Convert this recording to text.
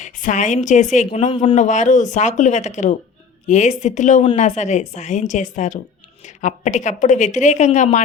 సాయం చేసే గుణం ఉన్నవారు సాకులు వెతకరు. ఏ స్థితిలో ఉన్నా సరే సాయం చేస్తారు. అప్పటికప్పుడు వ్యతిరేకంగా.